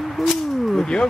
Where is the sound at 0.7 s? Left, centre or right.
Centre.